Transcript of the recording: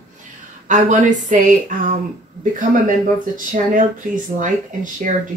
I want to say, become a member of the channel. Please like and share.